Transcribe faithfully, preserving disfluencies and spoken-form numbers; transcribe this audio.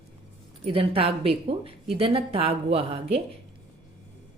ಇದನ್ನು ತಾಗಬೇಕು. ಇದನ್ನು ತಾಗುವ ಹಾಗೆ.